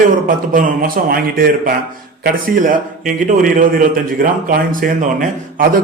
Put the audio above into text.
ஒரு 10-11 மாசம் வாங்கிட்டே இருப்பேன். கடைசியில என்கிட்ட ஒரு 20-25 கிராம் காயின் சேர்ந்த உடனே அதை